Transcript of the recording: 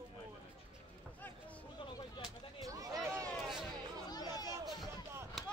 Usalo quel gap, Daniele, usalo!